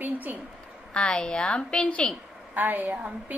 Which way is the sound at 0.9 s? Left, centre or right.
Centre.